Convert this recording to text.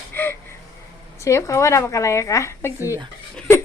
เชฟเขาว่าทำอะไรคะเมื่อกี้